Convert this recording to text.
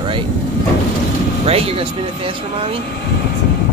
Right? Right? You're going to spin it fast for mommy?